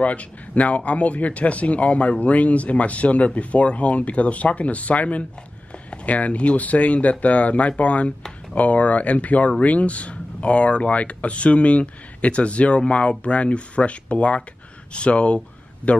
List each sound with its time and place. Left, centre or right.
0.0 s speech: left